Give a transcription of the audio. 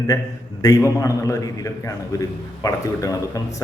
ദൈവമാണെന്നുള്ള രീതിയിലൊക്കെയാണ് ഇവർ പടച്ചു വിട്ടത്. അതൊക്കെ.